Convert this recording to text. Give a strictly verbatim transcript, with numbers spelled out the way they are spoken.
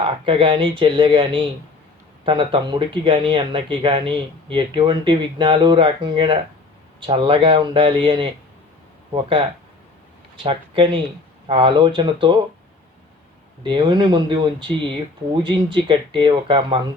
అక్క కానీ చెల్లె కానీ తన తమ్ముడికి కానీ అన్నకి కానీ ఎటువంటి విఘ్నాలు రాకుండా చల్లగా ఉండాలి అనే ఒక చక్కని ఆలోచనతో దేవుని ముందు ఉంచి పూజించి కట్టే ఒక మం.